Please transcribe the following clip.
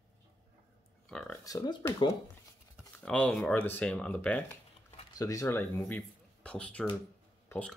All right, so that's pretty cool. All of them are the same on the back. So these are like movie postcards.